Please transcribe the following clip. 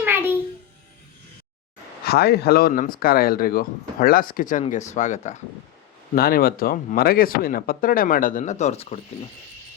ಮಾಡಿ. Hi, hello, ನಮಸ್ಕಾರ ಎಲ್ರಿಗೂ. ಹೊಳ್ಳಾಸ್ ಕಿಚನ್ಗೆ ಸ್ವಾಗತ. ನಾನಿವತ್ತು ಮರಗೆಸುವಿನ ಪತ್ರೊಡೆ ಮಾಡೋದನ್ನು ತೋರಿಸ್ಕೊಡ್ತೀನಿ.